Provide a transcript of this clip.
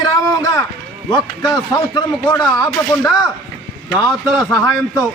రామంగా ఒక్క సంవత్సరం కూడా ఆపకుండా దాతల సహాయంతో.